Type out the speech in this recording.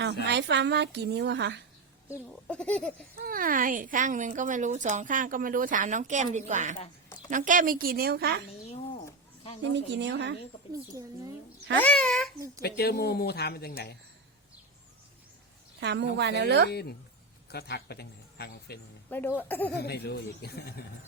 อ้าวหมายความว่ากี่นิ้วอะคะ ไม่รู้ อ้ายข้างหนึ่งก็ไม่รู้สองข้างก็ไม่รู้ถามน้องแก้มดีกว่า น้องแก้มมีกี่นิ้วคะ นิ้วข้าง นี่มีกี่นิ้วคะ นิ้วก็เป็น10นิ้ว ฮะ ไปเจอหมูหมูถามไปจังไหน ถามหมู่บ้านแล้วเหรอ เขาทักไปจังไหนทางเฟซ ไม่รู้ ไม่รู้อีก